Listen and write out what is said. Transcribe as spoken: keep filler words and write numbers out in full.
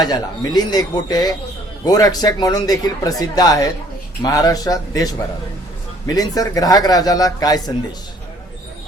राजाला मिलिंद एकबोटे गोरक्षक म्हणून देखील प्रसिद्ध आहेत महाराष्ट्रात, देशभरात. मिलिंद सर, ग्राहक राजाला काय संदेश?